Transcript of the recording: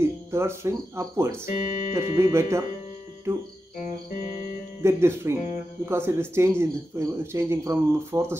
Third string upwards. That will be better to get the string because it is changing from fourth.